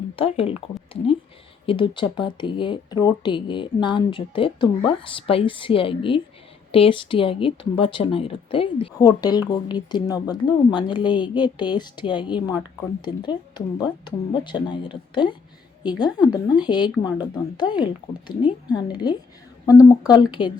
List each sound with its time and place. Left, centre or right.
0.2 s speech: left
1.6 s speech: centre